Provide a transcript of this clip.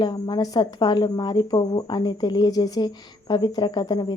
మనస్తత్వాలు మారిపోవు అని తెలియజేసే పవిత్ర కథను.